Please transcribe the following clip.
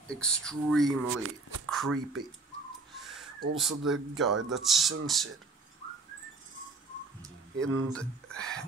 Extremely creepy. Also the guy that sings it. And